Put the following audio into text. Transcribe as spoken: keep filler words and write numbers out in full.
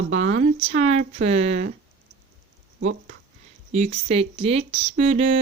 Taban çarpı hop, yükseklik bölü.